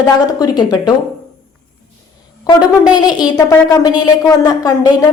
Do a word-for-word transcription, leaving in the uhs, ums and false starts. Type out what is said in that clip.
ഗതാഗതക്കുരുക്കിൽപ്പെട്ടു. കൊടുമുണ്ടയിലെ ഈത്തപ്പഴ കമ്പനിയിലേക്ക് വന്ന കണ്ടെയ്നർ.